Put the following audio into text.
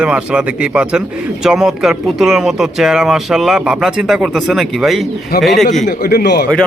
মাশাআল্লাহ, দেখতেই পাচ্ছেন চমৎকার পুতুলের মতো চেহারা মাশাআল্লাহ। ভাবনা চিন্তা করতেছে নাকি ভাই? এইটা কি? ওইটা নর। ওইটা।